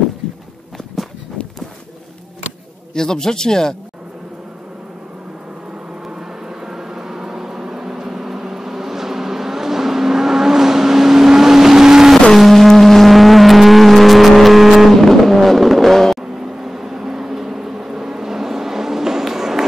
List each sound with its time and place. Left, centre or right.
0.2 s walk: left
2.9 s speech: centre
6.0 s vehicle: centre
12.4 s vehicle: centre
15.0 s music: centre
16.2 s vehicle: centre